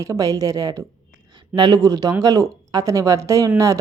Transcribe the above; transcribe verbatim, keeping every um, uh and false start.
బయలుదేరాడు. నలుగురు దొంగలు అతని వద్దయున్న.